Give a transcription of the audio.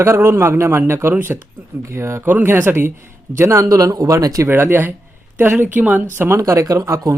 सरकारकडून मागण्या मान्य करून घेण्यासाठी जनआंदोलन उभारण्याची वेळ आली आहे. त्यासाठी किमान समान कार्यक्रम आखून.